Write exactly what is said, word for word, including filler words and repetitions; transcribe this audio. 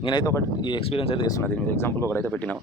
నేనైతే ఒకటి ఈ ఎక్స్పీరియన్స్ అయితే చేస్తున్నా. దీని మీద ఎగ్జాంపుల్ ఒకటైతే పెట్టినా.